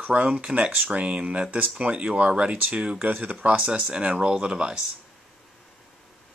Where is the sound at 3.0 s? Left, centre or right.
Right; by 4.8 s centre.